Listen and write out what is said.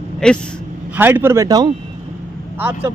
इस हाइट पर बैठा हूँ। आप सब।